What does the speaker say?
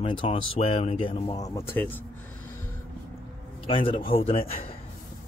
Many times swearing and getting them out of my tits. I ended up holding it.